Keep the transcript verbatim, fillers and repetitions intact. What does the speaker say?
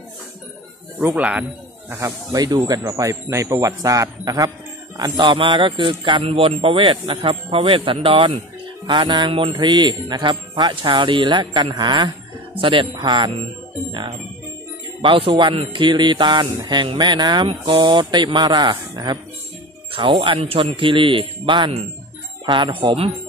ลูกหลานนะครับ ไว้ดูกันต่อไปในประวัติศาสตร์นะครับ อันต่อมาก็คือการวนประเวศนะครับ พระเวสสันดร พานางมนทรีนะครับ พระชาลีและกันหาเสด็จผ่านนะครับ เบาสุวรรณคีรีตาลแห่งแม่น้ำโกติมารานะครับ เขาอัญชนคีรีบ้าน พรานหม